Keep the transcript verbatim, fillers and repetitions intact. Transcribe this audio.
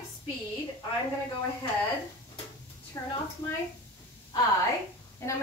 Speed, I'm gonna go ahead, turn off my eye, and I'm